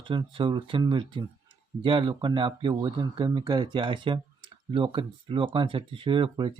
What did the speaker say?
संरक्षण मिळते. ज्या लोकांना आपले वजन कमी करायचे अशा लोकांसाठी सूर्यफुलाचे.